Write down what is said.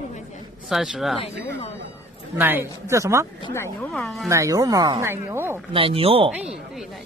30啊。奶牛猫。奶叫什么？奶牛猫吗？奶油猫。奶牛。奶牛。哎，对，奶。